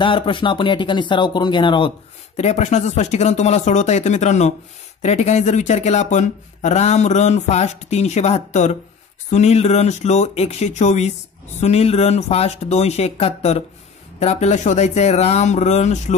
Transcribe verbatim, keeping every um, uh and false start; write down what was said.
प्रश्न आपण या ठिकाणी सराव करून घेणार आहोत. तर या प्रश्नाचं स्पष्टीकरण तुम्हाला सोडवता येतं मित्रांनो. तर या ठिकाणी जर विचार केला आपण, राम रन फास्ट तीनशे बहात्तर, सुनील रन स्लो एकशे चोवीस, सुनील रन फास्ट दोनशे एकाहत्तर. तर आपल्याला शोधायचं आहे राम रन स्लो.